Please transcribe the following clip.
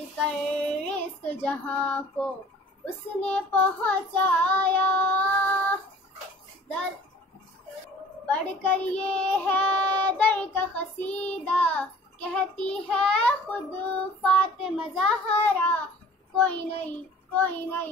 कर रिज़्क़ जहाँ को उसने पहुँचाया। दर पढ़कर ये हैदर का क़सीदा, कहती है खुद फ़ातिमा ज़हरा, कोई नहीं कोई नहीं।